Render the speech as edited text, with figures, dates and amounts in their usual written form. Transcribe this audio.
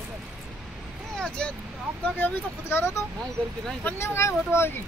आप तो अभी तो खुद करो तो। नहीं इधर की नहीं। पन्ने में कहीं फोटो आएगी।